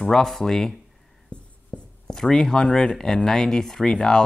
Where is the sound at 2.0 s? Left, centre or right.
Centre.